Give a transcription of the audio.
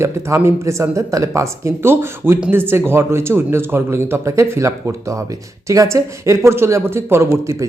আপনি থাম ইমপ্রেশন দেন তাহলে পাশে কিন্তু উইটনেস যে ঘর রয়েছে উইটনেস ঘরগুলো কিন্তু আপনাকে ফিল আপ করতে হবে, ঠিক আছে। এরপর চলে যাবো ঠিক পরবর্তী পেজ।